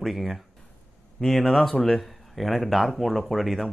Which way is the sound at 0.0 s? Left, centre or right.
Centre.